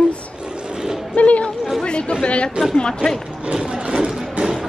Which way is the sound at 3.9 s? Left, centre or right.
Right.